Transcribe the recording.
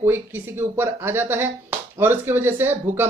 कोई किसी के ऊपर आ जाता है और उसकी वजह से भूकंप।